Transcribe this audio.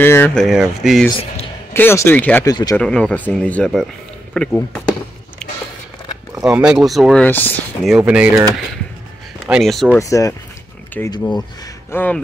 Here they have these Chaos Theory Captives, which I don't know if I've seen these yet, but pretty cool. Megalosaurus, Neovenator, Einiosaurus set, Cageable.